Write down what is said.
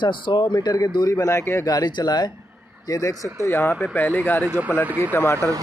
100 metre की दूरी बना के गाड़ी चलाए। ये देख सकते हो यहाँ पे पहली गाड़ी जो पलट गई टमाटर।